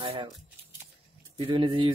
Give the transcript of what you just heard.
I have. This one is.